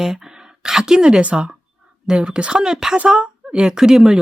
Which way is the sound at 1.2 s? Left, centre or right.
Right.